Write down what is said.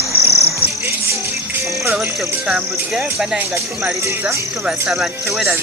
Omukolo bwe gutyo gutambudde banaye nga tumaliriza, tubasaba nti teweerabira.